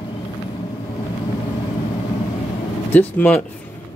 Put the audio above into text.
This month,